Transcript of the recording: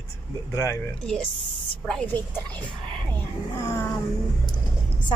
Driver. Yes, private driver. Ayan.